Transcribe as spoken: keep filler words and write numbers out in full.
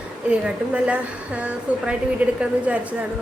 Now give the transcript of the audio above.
ഇതിനെക്കാട്ടും നല്ല സൂപ്പറായിട്ട് വീഡിയോ എടുക്കണമെന്ന് വിചാരിച്ചതാണ്.